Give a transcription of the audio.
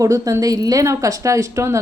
ಕೊಡು ತಂದೆ, ಇಲ್ಲೇ ನಾವು ಕಷ್ಟ ಇಷ್ಟೊಂದು.